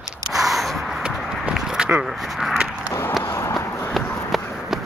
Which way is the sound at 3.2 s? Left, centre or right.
Left.